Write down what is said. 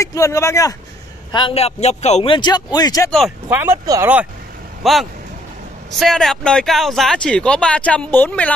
Luôn các bác nhá. Hàng đẹp nhập khẩu nguyên chiếc. Ui chết rồi, khóa mất cửa rồi. Vâng. Xe đẹp đời cao, giá chỉ có 345.